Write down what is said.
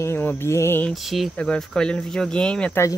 O ambiente. Agora ficar olhando videogame a tarde.